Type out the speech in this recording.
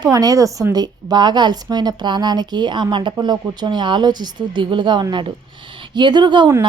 అనేది వస్తుంది. బాగా అలసిపోయిన ప్రాణానికి ఆ మండపంలో కూర్చొని ఆలోచిస్తూ దిగులుగా ఉన్నాడు. ఎదురుగా ఉన్న.